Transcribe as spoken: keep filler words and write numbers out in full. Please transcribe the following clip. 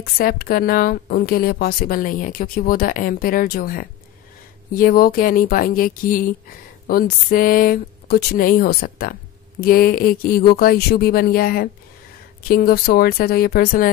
Accept करना उनके लिए पॉसिबल नहीं है, क्योंकि वो the emperor जो है, ये वो कह नहीं पाएंगे कि उनसे कुछ नहीं हो सकता। ये एक ईगो का इशू भी बन गया है। King of swords है तो ये पर्सन।